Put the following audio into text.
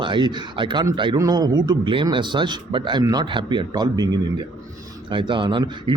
I can't, I don't know who to blame as such, but I am not happy at all being in India, ಆಯಿತಾ? ನಾನು.